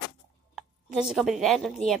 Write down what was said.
This is gonna be the end of the episode.